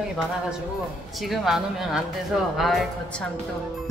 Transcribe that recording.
많아가지고 지금 안 오면 안 돼서 아이 거참 또.